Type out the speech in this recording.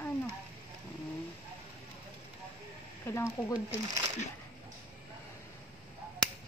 Ano? Kailangan ko gunting.